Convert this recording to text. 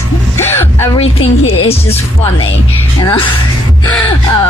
Everything here is just funny, you know.